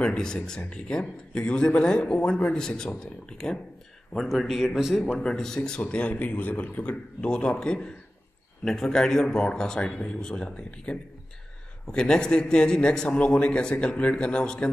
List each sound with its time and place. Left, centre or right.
0.0 s a man's voice: centre
5.2 s a man's voice: centre